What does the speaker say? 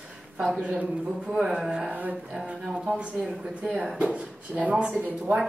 Enfin, que j'aime beaucoup réentendre, c'est le côté, finalement, c'est les droits.